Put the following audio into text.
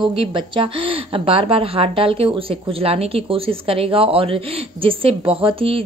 होगी। बच्चा बार बार हाथ डाल के उसे खुजलाने की कोशिश करेगा और जिससे बहुत ही।